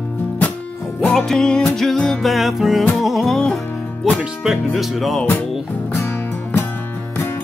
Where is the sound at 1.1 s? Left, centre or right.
Centre.